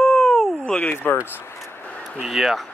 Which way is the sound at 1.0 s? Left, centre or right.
Left.